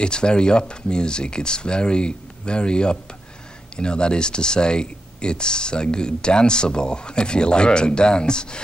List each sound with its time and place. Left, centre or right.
0.0 s speech: left